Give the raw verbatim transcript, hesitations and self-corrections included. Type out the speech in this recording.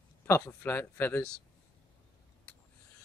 Puff of feathers.